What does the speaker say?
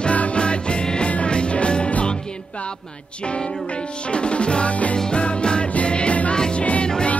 About my generation. Talking about my generation. Talking about my generation.